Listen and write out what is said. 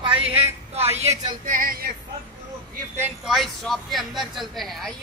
आई है। तो आइए चलते हैं, ये Sadguru gift and toys shop के अंदर चलते हैं, आइए।